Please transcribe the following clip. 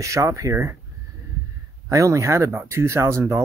Shop here, I only had about $2,000.